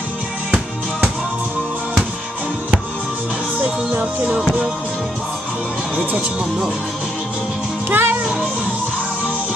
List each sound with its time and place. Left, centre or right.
3.9 s music: right
7.9 s music: right